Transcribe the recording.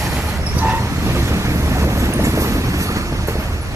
(no speech)